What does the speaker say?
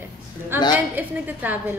And if nagta-travel